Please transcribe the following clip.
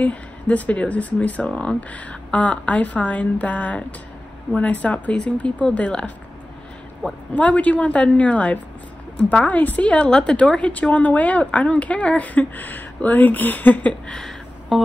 This video is just gonna be so long. I find that when I stopped pleasing people, they left. Why would you want that in your life? Bye, see ya, let the door hit you on the way out. I don't care. Like,